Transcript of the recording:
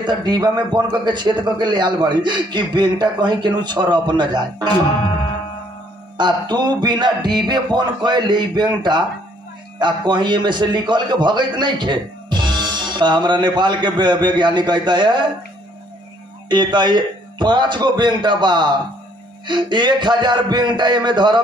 त डिब्बा में बंद करके छेद करके ले आल बाड़ी कि बेंगटा कहीं केनू छरप न जाए। आ तू बिना डिबे बंद कैले ई बेंगटा आ कहीं एमे से निकल के भगैत नहीं खे। त हमरा नेपाल के वैज्ञानिक कहता है ये त 5 गो बेंगटा बा, 1000 बेंगटा एमे धरब।